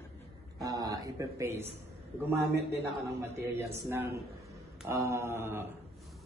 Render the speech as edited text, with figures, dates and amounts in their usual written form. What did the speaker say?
Ipe-paste. Gumamit din ako ng materials ng